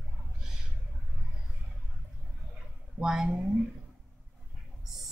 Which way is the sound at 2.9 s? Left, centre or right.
Centre.